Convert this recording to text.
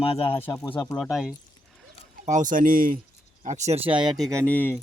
माझा हा शापूचा प्लॉट आहे. पावसाने अक्षरशः या ठिकाणी.